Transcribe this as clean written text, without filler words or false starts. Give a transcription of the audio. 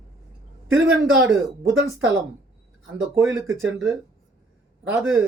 திருவெண்காடு புதன் ஸ்தலம் அந்த கோயிலுக்கு சென்று, அதாவது